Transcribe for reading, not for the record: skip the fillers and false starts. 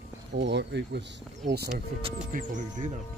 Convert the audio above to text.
Or it was also for people who did have.